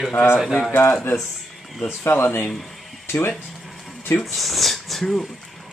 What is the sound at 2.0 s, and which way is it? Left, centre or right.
Speech, left.